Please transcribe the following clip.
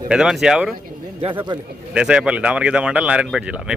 పెద్ద మనిషి ఎవరు? దేశాయిపల్లి, దామరగిద్ద మండలం, నారాయణపేట జిల్లా. మీ